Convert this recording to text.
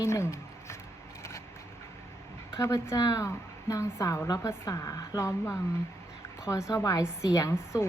1 ข้าพเจ้า นางสาวรภัสสา ล้อมวัง ขอถวายเสียงสว